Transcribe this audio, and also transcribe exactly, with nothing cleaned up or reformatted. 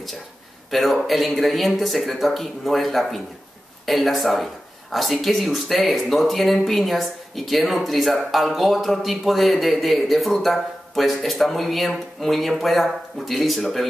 Echar. Pero el ingrediente secreto aquí no es la piña, es la sábila. Así que si ustedes no tienen piñas y quieren utilizar algo otro tipo de, de, de, de fruta, pues está muy bien, muy bien pueda, utilícelo. Pero